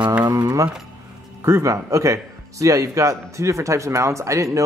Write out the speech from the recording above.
Groovemount. Okay, so yeah, you've got two different types of mounts. I didn't know